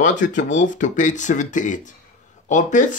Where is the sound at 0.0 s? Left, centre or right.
Left.